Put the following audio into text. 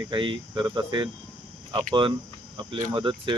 काही करत असेल, आपण आपले मदत सेवे.